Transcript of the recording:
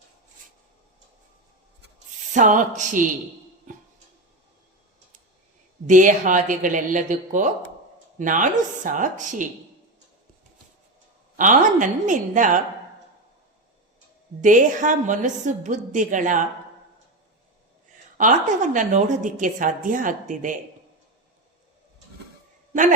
ಸಾಕ್ಷಿ. ದೇಹಾದಿಗಳೆಲ್ಲದಕ್ಕೂ ನಾನು ಸಾಕ್ಷಿ. ಆ ನನ್ನಿಂದ ದೇಹ, ಮನಸ್ಸು, ಬುದ್ಧಿಗಳ ಆಟವನ್ನು ನೋಡೋದಿಕ್ಕೆ ಸಾಧ್ಯ ಆಗ್ತಿದೆ. ನಾನು.